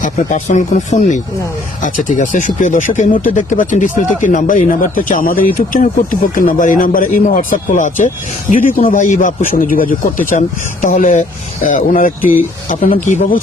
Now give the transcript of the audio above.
আপনার পার্সোনাল কোনো ফোন নেই? না। আচ্ছা ঠিক আছে। সুপ্রিয় দর্শক, এই মুহূর্তে দেখতে পাচ্ছেন ডিসপ্লেতে একটি নাম্বার। এই নাম্বারটা হচ্ছে আমাদের ইউটিউব চ্যানেল কর্তৃপক্ষের নাম্বার। এই নাম্বারে ইমো হোয়াটসঅ্যাপ খোলা আছে। যদি কোনো ভাই বা আপুর সঙ্গে যোগাযোগ করতে চান তাহলে ওনার একটি, আপনার নাম কি ইভা?